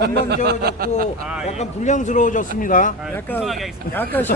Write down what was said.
건방져졌고 약간 불량스러워졌습니다. 약간.